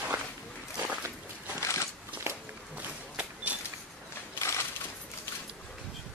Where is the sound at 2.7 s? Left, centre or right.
Centre.